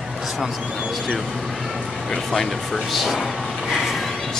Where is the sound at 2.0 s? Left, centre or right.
Centre.